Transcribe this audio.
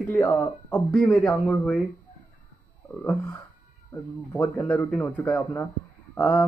अब भी मेरी आंगोळ हुई, बहुत गंदा रूटीन हो चुका है अपना।